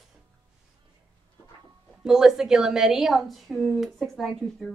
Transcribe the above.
Melissa Guglielmetti on 26923.